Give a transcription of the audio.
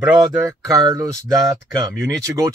Brothercarlos.com. You need to go